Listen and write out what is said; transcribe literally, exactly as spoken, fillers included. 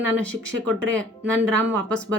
ನಾನು ಶಿಕ್ಷೆ ಕೊಟ್ಟರೆ ನನ್ನ ರಾಮ್ ವಾಪಸ್.